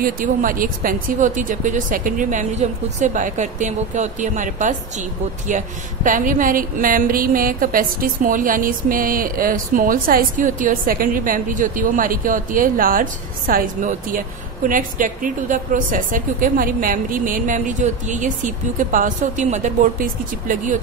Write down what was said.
होती है वो हमारी एक्सपेंसिव होती है, जबकि जो सेकेंडरी मेमोरी जो हम खुद से बाय करते हैं वो क्या होती है हमारे पास चीप होती है। प्राइमरी मेमोरी में कैपेसिटी स्मॉल यानी इसमें स्मॉल साइज़ की होती है और सेकेंडरी मेमोरी जो होती है वो हमारी क्या होती है, लार्ज साइज़ में होती है। Connects directly to the processor, क्योंकि हमारी memory main memory जो होती है ये सीपीयू के पास होती है, मदरबोर्ड पे इसकी चिप लगी होती।